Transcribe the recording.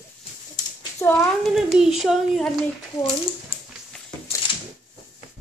So I'm going to be showing you how to make one.